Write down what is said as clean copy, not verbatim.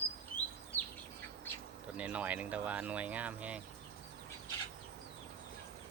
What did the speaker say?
ต้นน้อยๆหนึ่งแต่ว่าหน่วยงามแฮง